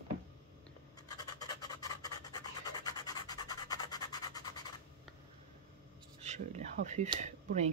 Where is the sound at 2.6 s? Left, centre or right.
Centre.